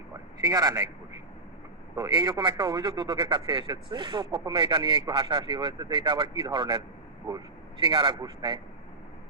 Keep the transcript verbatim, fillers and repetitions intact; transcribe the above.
করে, সিঙ্গারা নেয় ঘুষ। তো এইরকম একটা অভিযোগ দুদকের কাছে এসেছে। তো প্রথমে এটা নিয়ে একটু হাসাহাসি হয়েছে যে এটা আবার কি ধরনের ঘুষ, সিঙ্গারা ঘুষ নেয়।